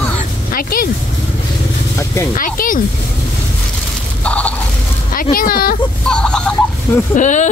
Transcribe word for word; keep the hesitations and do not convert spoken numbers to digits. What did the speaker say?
Aking. Akeng. Aking. Aking ah.